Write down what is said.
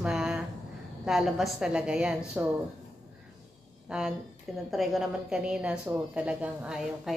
Malalabas talaga yan. So, tinatry ko naman kanina, so talagang ayaw. Kaya